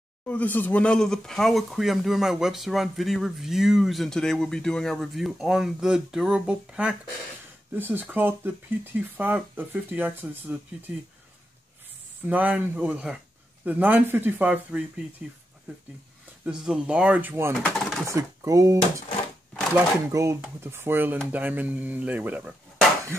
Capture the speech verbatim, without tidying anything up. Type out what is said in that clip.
This is Wanelo the Power Queen. I'm doing my WebstaurantStore video reviews, and today we'll be doing our review on the Durable Pack. This is called the P T five uh, fifty. Actually, this is a P T nine, oh, the nine fifty-five three P T fifty. This is a large one. It's a gold, black and gold with the foil and diamond lay, whatever.